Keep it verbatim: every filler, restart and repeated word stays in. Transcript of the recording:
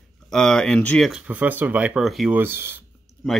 Uh, in G X Professor Viper, he was my